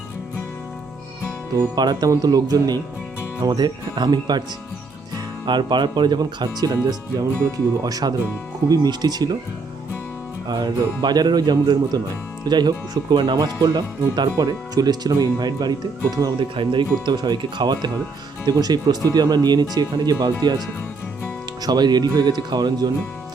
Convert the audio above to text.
তো পাড়ার তেমন তো লোকজন নেই আমাদের, আমি পারছি। আর পাড়ার পরে যখন খাচ্ছিলাম, জাস্ট জামরুলগুলো কী বলবো, অসাধারণ, খুবই মিষ্টি ছিল, আর বাজারের ওই জামরুলের মতো নয়। তো যাই হোক, শুক্রবার নামাজ পড়লাম এবং তারপরে চলে এসেছিলাম ইনভাইট বাড়িতে। প্রথমে আমাদের খাইমদারি করতে হবে, সবাইকে খাওয়াতে হবে। দেখুন সেই প্রস্তুতি আমরা নিয়ে নিচ্ছি। এখানে যে বালতি আছে, সবাই রেডি হয়ে গেছে খাওয়ানোর জন্য।